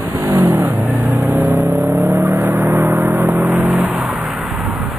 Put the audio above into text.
(no speech)